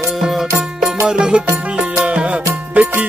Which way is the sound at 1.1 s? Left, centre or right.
Right.